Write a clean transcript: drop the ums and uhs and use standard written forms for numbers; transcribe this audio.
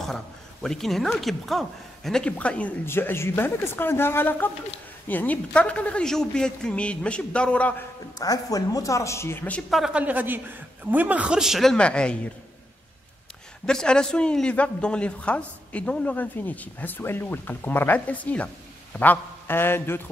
أخرى، ولكن هنا كيبقى الأجوبة هنا كتبقى عندها علاقة يعني بالطريقة اللي غادي يجاوب بها التلميذ، ماشي بالضرورة، عفوا، المترشح، ماشي بالطريقة اللي غادي. المهم ما نخرجش على المعايير. درت أنا souligne les verbes dans les phrases et dans leur infinitif. ها السؤال الأول، قال لكم أربعة الأسئلة، أربعة، 1 2.